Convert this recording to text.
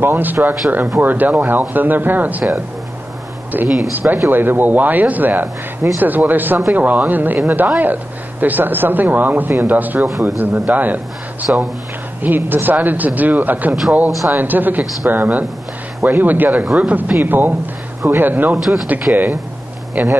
Bone structure and poorer dental health than their parents had. He speculated, well, why is that? And he says, well, there's something wrong in the diet. There's something wrong with the industrial foods in the diet. So he decided to do a controlled scientific experiment where he would get a group of people who had no tooth decay and had